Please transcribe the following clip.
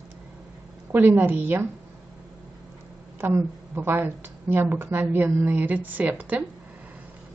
Кулинария. Там бывают необыкновенные рецепты.